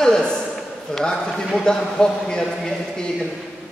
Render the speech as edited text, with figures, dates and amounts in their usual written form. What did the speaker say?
Alles? Fragte die Mutter am Kochherd mir entgegen.